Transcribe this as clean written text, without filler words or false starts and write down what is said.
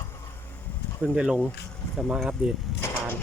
เพิ่งได้ลงจะมาอัปเดตสะพาน